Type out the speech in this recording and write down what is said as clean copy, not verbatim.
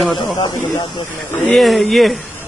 बताओ। ये।